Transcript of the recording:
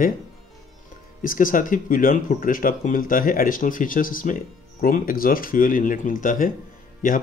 है। इसके साथ ही पिलियन फुटरेस्ट आपको मिलता है। एडिशनल फीचर्स इसमें Chrome exhaust fuel inlet मिलता है। यहाँ।